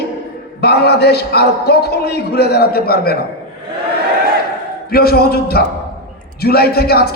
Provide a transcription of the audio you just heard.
বাংলাদেশ আর কখনোই ঘুরে দাঁড়াতে পারবে না। প্রিয় সহযোদ্ধা, জুলাই থেকে আজকে।